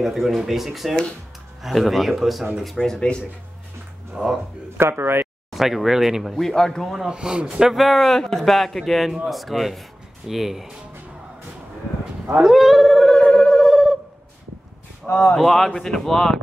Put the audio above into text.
That they're going to basic soon. I have a video posted on the experience of basic. Oh. Copyright. Like rarely anybody. We are going off post. Rivera, he's back again. Yeah. Yeah. Vlog within a vlog.